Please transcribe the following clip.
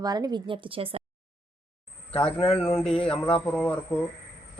విజ్ఞప్తి చేశారు. కాకినాడ నుండి అమలాపురం వరకు.